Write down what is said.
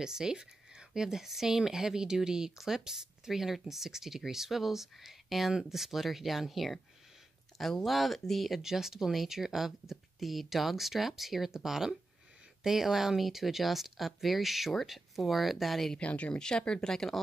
It safe. We have the same heavy-duty clips, 360-degree swivels, and the splitter down here. I love the adjustable nature of the dog straps here at the bottom. They allow me to adjust up very short for that 80-pound German Shepherd, but I can